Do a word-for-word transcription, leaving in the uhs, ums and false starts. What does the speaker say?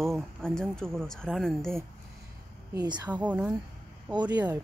안정적으로 자라는데 이 사 호는 오리알.